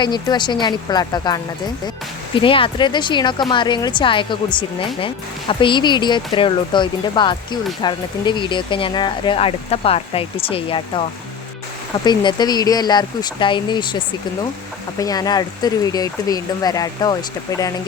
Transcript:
കഴിഞ്ഞിട്ട് പക്ഷേ ഞാൻ ഇപ്പോഴാട്ടോ കാണുന്നത്. പിന്നെ യാത്ര ചെയ്ത ക്ഷീണമൊക്കെ മാറി ഞങ്ങൾ ചായയൊക്കെ കുടിച്ചിരുന്നേ. അപ്പോൾ ഈ വീഡിയോ ഇത്രയേ ഉള്ളൂ കേട്ടോ. ഇതിന്റെ ബാക്കി ഉദ്ഘാടനത്തിന്റെ വീഡിയോ ഒക്കെ ഞാൻ ഒരു അടുത്ത പാർട്ടായിട്ട് ചെയ്യാം കേട്ടോ. അപ്പോൾ ഇന്നത്തെ വീഡിയോ എല്ലാവർക്കും ഇഷ്ടമായി എന്ന് വിശ്വസിക്കുന്നു. അപ്പോൾ ഞാൻ അടുത്തൊരു വീഡിയോ ആയിട്ട് വീണ്ടും വരാം കേട്ടോ. ഇഷ്ടപ്പെടുകയാണെങ്കിൽ.